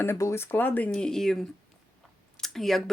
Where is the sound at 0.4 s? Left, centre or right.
Left.